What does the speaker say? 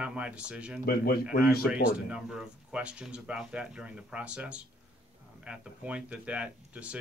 Not my decision. But were you supporting I raised a number of questions about that during the process. At the point that that decision.